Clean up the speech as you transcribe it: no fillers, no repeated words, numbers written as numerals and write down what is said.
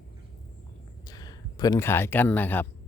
เพิ่นขายกันนะครับ